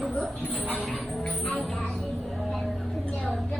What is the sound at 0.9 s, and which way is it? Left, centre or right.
Music, centre.